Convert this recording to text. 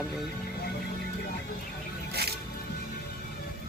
Baboy.